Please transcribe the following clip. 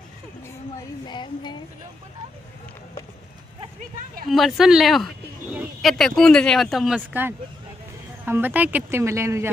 ये हमारी मैम है। मर सुन ले, इतने कूद जाओ तुम मुस्कान। हम बताए कितने मिले।